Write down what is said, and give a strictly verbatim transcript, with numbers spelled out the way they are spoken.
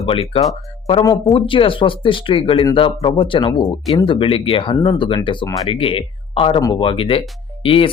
ಬಳಿಕ ಪರಮಪೂಜ್ಯ ಸ್ವಸ್ತಿ ಶ್ರೀಗಳಿಂದ ಪ್ರವಚನವು ಇಂದು ಬೆಳಿಗ್ಗೆ ಹನ್ನೊಂದು ಗಂಟೆ ಸುಮಾರಿಗೆ ಆರಂಭವಾಗಿದೆ. ಈ.